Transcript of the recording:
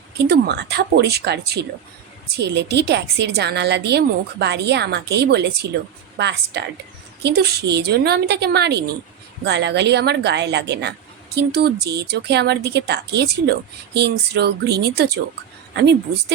কিন্তু মাথা পরিষ্কার ছিল। ছেলেটি ট্যাক্সির জানালা দিয়ে মুখ বাড়িয়ে আমাকেই বলেছিল বাস্টার্ড, কিন্তু সেজন্য আমি তাকে মারিনি। গালাগালি আমার গায়ে লাগে না। কিন্তু যে চোখে আমার দিকে তাকিয়েছিল, হিংস্র ঘৃণিত চোখ, আমি বুঝতে